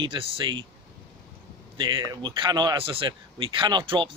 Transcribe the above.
To see. We cannot, as I said, we cannot drop.